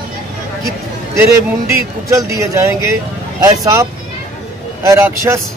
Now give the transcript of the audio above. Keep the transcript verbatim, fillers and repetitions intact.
कि तेरे मुंडी कुचल दिए जाएंगे, ऐ सांप, ऐ राक्षस।